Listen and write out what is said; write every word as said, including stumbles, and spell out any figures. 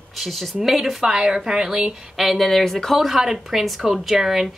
She's just made of fire, apparently. And then there's the cold-hearted prince called Jaren.